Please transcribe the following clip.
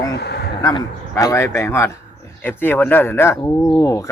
นำป๋าไวไปฮอดเอฟซีเพิ่นเด้อ เด้อ โอ้